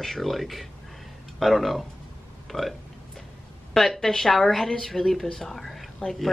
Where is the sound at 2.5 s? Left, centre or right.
Left.